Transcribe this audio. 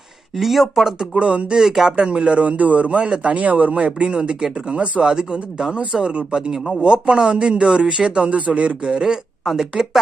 Leo படத்துக்கு கூட வந்து கேப்டன் மில்லர் வந்து வருமா இல்லை தனியாக வருமா எப்படின்னு வந்து கேட்டிருக்காங்க. ஸோ அதுக்கு வந்து தனுஷ் அவர்கள் பார்த்தீங்க அப்படின்னா ஓப்பனாக வந்து இந்த ஒரு விஷயத்த வந்து சொல்லியிருக்காரு. அந்த கிளிப்பை.